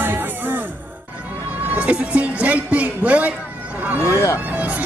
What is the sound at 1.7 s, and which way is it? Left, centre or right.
Speech, right.